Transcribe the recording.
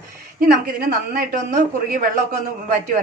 ഇനി നമുക്കിതിനെ നന്നായിട്ടൊന്ന് കുറുകി വെള്ളമൊക്കെ ഒന്ന് വറ്റി.